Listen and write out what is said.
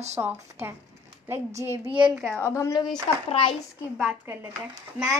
Soft है, like JBL का। अब हम लोग इसका प्राइस की बात कर लेते हैं। मैं।